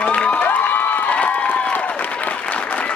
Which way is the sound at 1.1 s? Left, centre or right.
Left.